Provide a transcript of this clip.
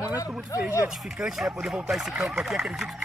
Um momento muito feliz, gratificante, né, poder voltar a esse campo aqui. Acredito